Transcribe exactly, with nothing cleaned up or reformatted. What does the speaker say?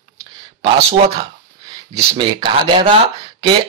पास हुआ था, जिसमें कहा गया था कि।